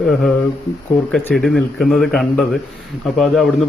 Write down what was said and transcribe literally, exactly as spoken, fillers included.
കൂർക്ക ചെടി നിൽക്കുന്നത് കണ്ടത്. അപ്പോൾ അത് അവിടുന്ന്.